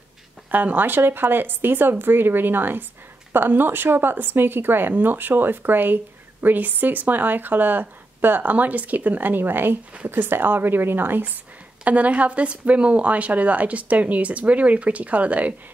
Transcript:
eyeshadow palettes. These are really, really nice, but I'm not sure about the smoky grey. I'm not sure if grey really suits my eye colour, but I might just keep them anyway because they are really, really nice. And then I have this Rimmel eyeshadow that I just don't use. It's really, really pretty colour though.